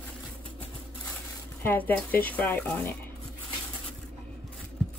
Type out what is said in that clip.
Has that fish fry on it.